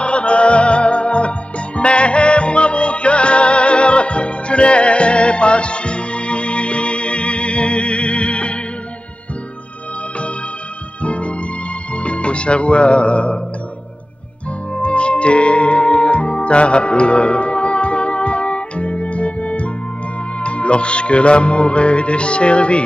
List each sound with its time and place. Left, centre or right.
0.0 s music: left
11.0 s music: left
14.8 s music: left